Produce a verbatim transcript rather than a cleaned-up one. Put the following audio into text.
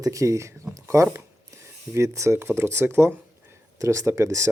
Такий карб від квадроцикла триста п'ятдесят.